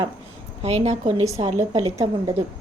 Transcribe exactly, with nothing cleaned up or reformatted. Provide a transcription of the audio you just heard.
అయినా కొన్నిసార్లు ఫలితం ఉండదు.